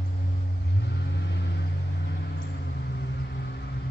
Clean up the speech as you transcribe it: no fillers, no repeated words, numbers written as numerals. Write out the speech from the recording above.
(no speech)